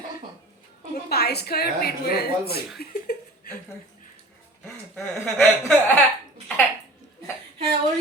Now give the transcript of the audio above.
ওর পায়েস খাওয়ার পেট ভরে যাচ্ছে। হ্যাঁ, ওর।